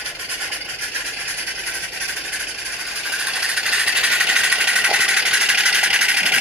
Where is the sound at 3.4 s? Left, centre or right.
Centre.